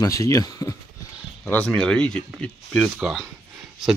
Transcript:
Значит, размеры, видите, передка.